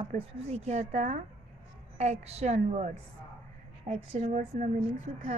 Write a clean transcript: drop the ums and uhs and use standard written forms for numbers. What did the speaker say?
આપણે શું શીખ્યા હતા? Action words. Action વર્ડ્સનો meaning શું થાય?